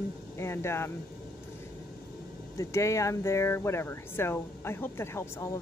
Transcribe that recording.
And the day I'm there, whatever. So I hope that helps all of